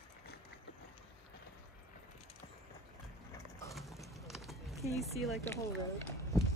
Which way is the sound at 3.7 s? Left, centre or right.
Centre.